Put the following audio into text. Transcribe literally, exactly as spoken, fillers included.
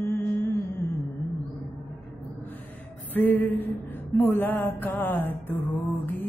फिर मुलाकात होगी।